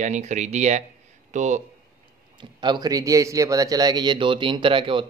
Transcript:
यानी ख़रीदी है। तो अब ख़रीदी है इसलिए पता चला है कि ये 2-3 तरह के होते।